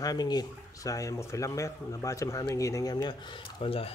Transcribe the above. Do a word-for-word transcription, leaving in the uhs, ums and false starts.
Hai mươi nghìn, dài một phẩy năm mét là ba trăm hai mươi nghìn anh em nhé. Còn dài.